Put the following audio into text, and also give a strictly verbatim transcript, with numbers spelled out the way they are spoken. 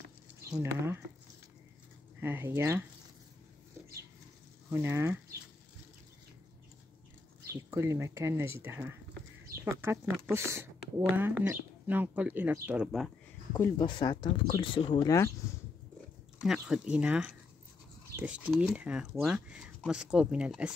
هنا، ها هي هنا، في كل مكان نجدها. فقط نقص وننقل إلى التربة بكل بساطة بكل سهولة. نأخذ إناء تشتيل، ها هو مثقوب من الأسفل.